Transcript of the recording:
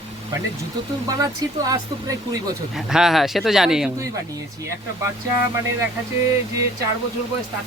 মানে জুতো তো বানাচ্ছি তো আজ তো প্রায় 20 বছর ধরে। হ্যাঁ হ্যাঁ, সে তো জানি। জুতোই বানিয়েছি। একটা বাচ্চা মানে দেখাচ্ছে যে 4 বছর বয়স, তার।